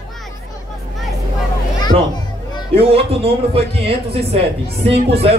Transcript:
Pronto. E o outro número foi 507. 507.